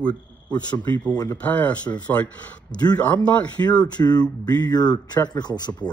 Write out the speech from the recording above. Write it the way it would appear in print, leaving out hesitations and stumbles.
with some people in the past, and it's like, dude, I'm not here to be your technical support.